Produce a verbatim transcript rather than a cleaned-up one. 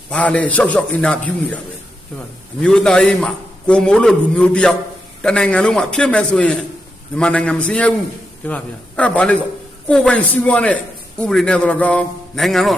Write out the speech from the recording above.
ဘာလဲလျှောက်လျှောက်အင်တာဗျူးနေတာပဲ။ ဖြစ်ပါ အမျိုးသားရေးမှာကိုမိုးလို့လူမျိုးတယောက်တနိုင်ငံလုံးမှာဖြစ်မယ်ဆိုရင်မြန်မာနိုင်ငံမစင်ရဲဘူး။ ဖြစ်ပါဗျာ။ အဲ့ဒါဘာလဲဆိုကိုယ်ပိုင်စီးပွားနဲ့ဥပဒေနဲ့တော့ကောင်းနိုင်ငံတော်။